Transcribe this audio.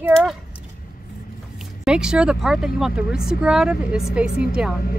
Here, make sure the part that you want the roots to grow out of is facing down.